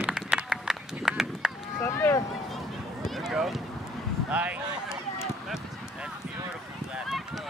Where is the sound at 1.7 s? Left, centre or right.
Left.